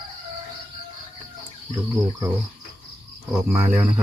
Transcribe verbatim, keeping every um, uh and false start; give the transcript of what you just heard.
ลูกๆเขา ออกมาแล้วนะครับ